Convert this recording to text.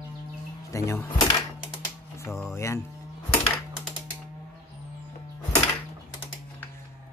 Kita nyo. So, yan.